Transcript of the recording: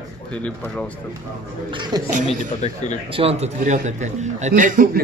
Филипп, пожалуйста, снимите Патек Филипп. Че он тут врет опять? Опять публика.